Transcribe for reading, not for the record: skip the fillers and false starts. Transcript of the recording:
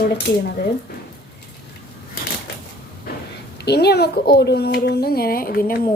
ഇവിടെ ചെയ്യണത്. ഇനി നമുക്ക് ഓരോന്നോരോന്നും ഇങ്ങനെ ഇതിന്റെ.